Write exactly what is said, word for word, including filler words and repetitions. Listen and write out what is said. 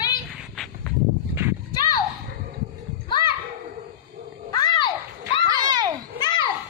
Two, một, hai, ba.